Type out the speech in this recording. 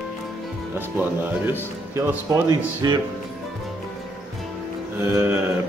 As planárias, que elas podem ser